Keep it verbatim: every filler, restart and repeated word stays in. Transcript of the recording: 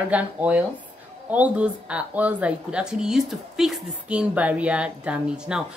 Argan oils. All those are oils that you could actually use to fix the skin barrier damage. Now,